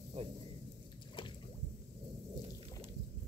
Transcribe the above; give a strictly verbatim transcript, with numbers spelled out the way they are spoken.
はい。